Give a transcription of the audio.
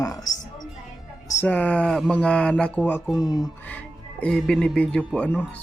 Sa mga nakuha kong binibidyo po ano.